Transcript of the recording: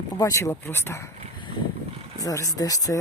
Побачила просто. Зараз де ж це?